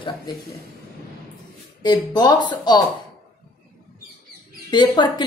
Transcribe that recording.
देखिए, a box of paper.